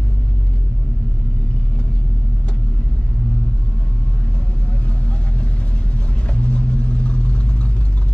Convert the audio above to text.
(no speech)